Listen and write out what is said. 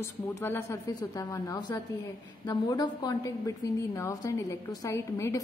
Smooth वाला surface होता है वहाँ नर्व्स आती है। The mode of contact between the nerves and electrocyte may